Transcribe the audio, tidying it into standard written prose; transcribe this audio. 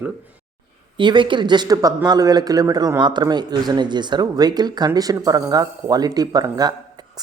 ఈ vehicle just 14,000 కిలోమీటర్లు మాత్రమే యూజ్ అనేది చేశారు. వెహికల్ కండిషన్ పరంగా, క్వాలిటీ పరంగా.